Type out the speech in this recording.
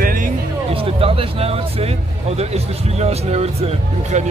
Training, ist der Tade schneller gewesen oder ist der Julien schneller gewesen in Kenia?